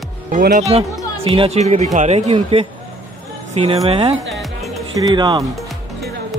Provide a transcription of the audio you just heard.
वो ना अपना सीना चीर के दिखा रहे हैं कि उनके सीने में है श्री राम।